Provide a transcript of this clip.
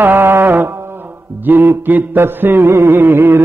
जिनकी तस्वीर।